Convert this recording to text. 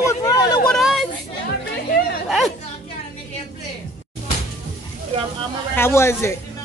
Was rolling with us. How was it?